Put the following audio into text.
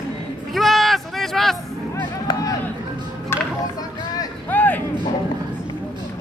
いきます、お願いします。はい。